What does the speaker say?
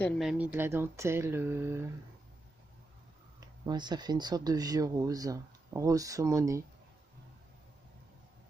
Elle m'a mis de la dentelle. Ouais, ça fait une sorte de vieux rose, rose saumoné.